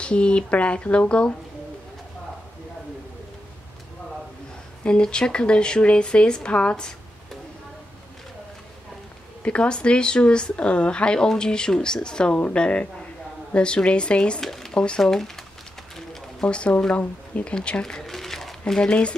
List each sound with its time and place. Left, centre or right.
0.0 s speech: left
4.8 s speech: centre
9.4 s speech: left
14.4 s speech: centre
16.3 s speech: left
18.0 s a sound: centre
18.7 s speech: centre